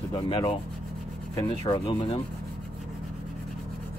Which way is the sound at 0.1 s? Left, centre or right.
Centre.